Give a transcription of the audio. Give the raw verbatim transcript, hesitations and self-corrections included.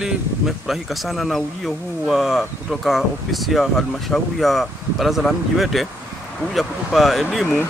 Tumefurahika sana na ujio huu wa kutoka ofisi ya halmashauri ya baraza la mji Wete kuja kutupa elimu.